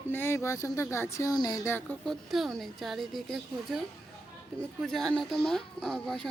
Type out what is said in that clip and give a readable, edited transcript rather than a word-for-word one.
নেই বসন্ত, গাছেও নেই, দেখো কোথাও নেই, চারিদিকে খোঁজো, তুমি খুঁজে আনো তো মা আমার বসন্ত।